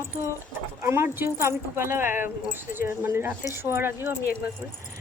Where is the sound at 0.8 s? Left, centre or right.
Right.